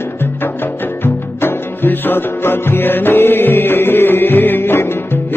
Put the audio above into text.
في شطك يا نيل.